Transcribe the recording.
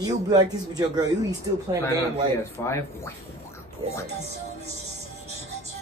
You be like this with your girl. You be still playing the game like PS5.